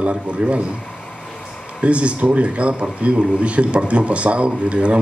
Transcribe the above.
Al arco rival, ¿no? Es historia, cada partido, lo dije el partido pasado, que le ganamos.